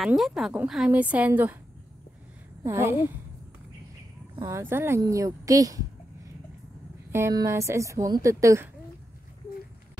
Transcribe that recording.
Ngắn nhất là cũng 20 cm rồi. Đấy. Đó, rất là nhiều ki. Em sẽ xuống từ từ.